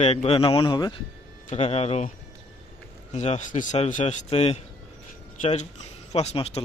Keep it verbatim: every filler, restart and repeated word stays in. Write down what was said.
একবারে নামানো হবে। প্রায় আরও জাস্ট সার্ভিস আসতে চার পাঁচ মাস তো।